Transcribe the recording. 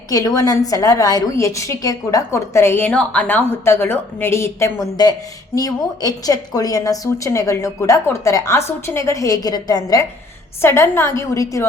ಕೆಲವೊಂದೊಂದ್ಸಲ ರಾಯರು ಎಚ್ಚರಿಕೆ ಕೂಡ ಕೊಡ್ತಾರೆ, ಏನೋ ಅನಾಹುತಗಳು ನಡೆಯುತ್ತೆ ಮುಂದೆ, ನೀವು ಎಚ್ಚೆತ್ಕೊಳ್ಳಿ ಅನ್ನೋ ಸೂಚನೆಗಳನ್ನು ಕೂಡ ಕೊಡ್ತಾರೆ. ಆ ಸೂಚನೆಗಳು ಹೇಗಿರುತ್ತೆ ಅಂದರೆ, ಸಡನ್ ಆಗಿ ಉರಿತಿರೋ.